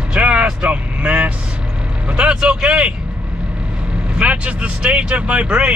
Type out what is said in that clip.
Just a mess. But that's okay. It matches the state of my brain.